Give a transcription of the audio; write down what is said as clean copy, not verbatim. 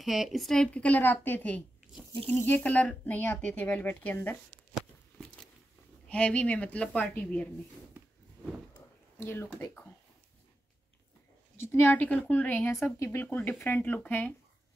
है, इस टाइप के कलर आते थे, लेकिन ये कलर नहीं आते थे वेलवेट के अंदर, हैवी में मतलब पार्टी वियर में। ये लुक देखो, जितने आर्टिकल खुल रहे हैं सबकी बिल्कुल डिफरेंट लुक है।